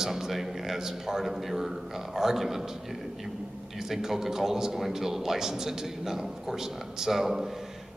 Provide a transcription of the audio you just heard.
Something as part of your argument, do you think Coca-Cola is going to license it to you? No, of course not. So.